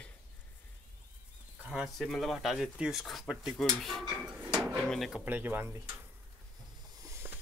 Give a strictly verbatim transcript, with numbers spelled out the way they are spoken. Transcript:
कहाँ से मतलब हटा देती उसको पट्टी को भी, फिर मैंने कपड़े के बांध दी।